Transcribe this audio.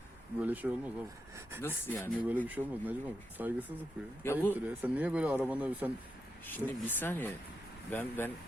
Böyle şey olmaz abi. Nasıl yani? Şimdi böyle bir şey olmaz Necmi abi. Saygısızlık bu ya. Ayıptır ya. Sen niye böyle arabanda sen Şimdi bir saniye. Ben.